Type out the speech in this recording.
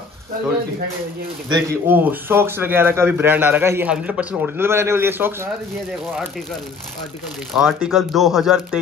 तो देखिए ओ सॉक्स वगैरह का भी ब्रांड आ रहा है, ये 100% ओरिजिनल में रहने वाली है सॉक्स। सर ये देखो आर्टिकल देखिए। आर्टिकल 2023।